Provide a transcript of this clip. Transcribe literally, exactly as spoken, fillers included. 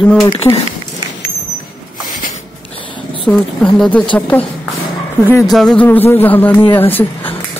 में बैठ के। सो पहन लेते चप्पल, क्योंकि ज़्यादा दूर तो जाना नहीं है यहाँ से।